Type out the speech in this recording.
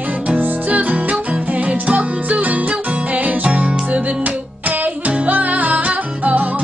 To the new age, welcome to the new age, to the new age. Whoa.